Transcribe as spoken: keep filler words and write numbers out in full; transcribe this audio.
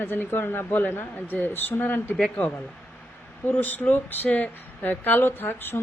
জানি করে না, বলে না যে সোনার আন্টি বেকাও ভালো। পুরুষ লোক সে কালো থাক।